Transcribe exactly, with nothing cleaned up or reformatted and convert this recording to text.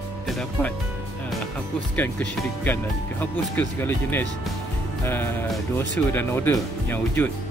Kita dapat uh, hapuskan kesyirikan dan juga hapuskan segala jenis uh, dosa dan noda yang wujud.